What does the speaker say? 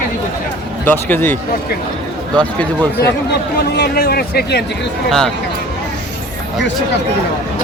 10 KG, 10 KG বলছে। এখন বর্তমান উলান নাই, ওরা সেকে আনছে। হ্যাঁ। গৃহস্থ কাছ থেকে নেওয়া।